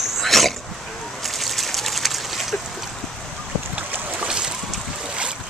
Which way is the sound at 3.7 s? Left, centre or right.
Right.